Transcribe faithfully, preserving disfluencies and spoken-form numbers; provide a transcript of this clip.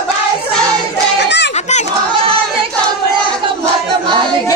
भायर सरते.